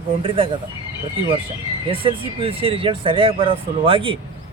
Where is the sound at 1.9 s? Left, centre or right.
Right.